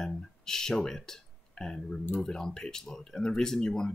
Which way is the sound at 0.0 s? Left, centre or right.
Centre.